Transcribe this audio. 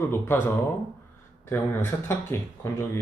높아서 대용량 세탁기, 건조기.